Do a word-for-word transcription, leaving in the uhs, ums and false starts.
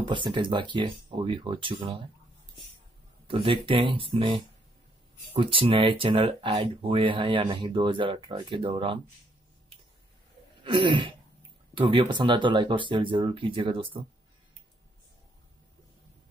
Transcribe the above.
Percentage बाकी है वो भी हो चुका है। तो देखते हैं इसमें कुछ नए चैनल ऐड हुए हैं या नहीं दो हज़ार अठारह के दौरान। तो वीडियो पसंद आए तो लाइक और शेयर जरूर कीजिएगा दोस्तों।